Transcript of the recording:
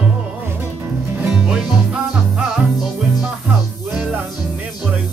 Oimo'ãmaha oguemahague la ne mborayhu.